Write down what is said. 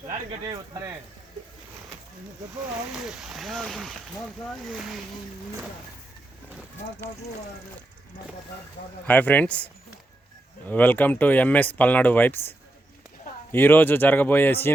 Hi friends, welcome to MS Palnadu vibes. ఈరోజు జరగబోయే.